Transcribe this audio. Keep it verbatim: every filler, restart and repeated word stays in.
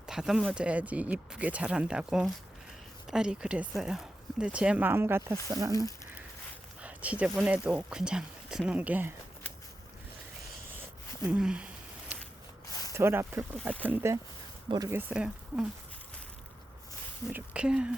다듬어줘야지 이쁘게 자란다고 딸이 그랬어요. 근데 제 마음 같아서는 지저분해도 그냥 두는 게 음, 덜 아플 것 같은데 모르겠어요. 어. 이렇게.